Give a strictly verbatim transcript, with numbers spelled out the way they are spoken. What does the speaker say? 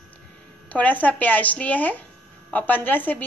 थोड़ा सा प्याज लिया है और पंद्रह से बीस।